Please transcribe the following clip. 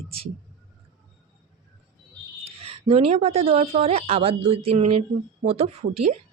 দিচ্ছি। ধনিয়া পাতা দেওয়ার পরে আবার 2-3 মিনিট মতো ফুটিয়ে।